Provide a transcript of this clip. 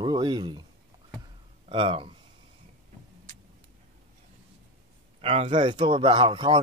Real easy. I'll tell you a story about how